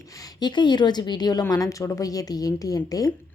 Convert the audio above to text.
ఇక ఈరోజు వీడియోలో మనం చూడబోయేది ఏంటి అంటే,